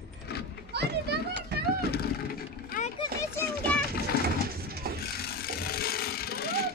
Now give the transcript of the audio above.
Hadi devam devam. Arkadaşım gel.